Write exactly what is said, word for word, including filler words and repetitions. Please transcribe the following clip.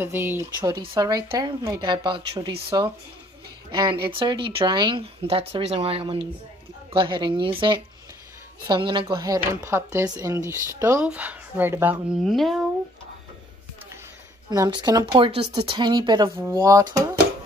The chorizo right there. My dad bought chorizo and it's already drying. That's the reason why I'm gonna go ahead and use it. So I'm gonna go ahead and pop this in the stove right about now. And I'm just gonna pour just a tiny bit of water.